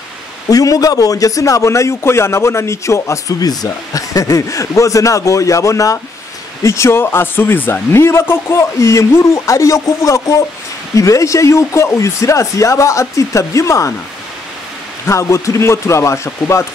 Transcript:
Uyu mugabo njye sinabona yuko yanabona n'icyo asubiza rwose, ntago yabona icyo asubiza. Niba koko iyi nkuru ari iyo kuvuga ko ibeshye yuko uyu Silas yaba atitabye Imana, ntago turimo turabasha kuba.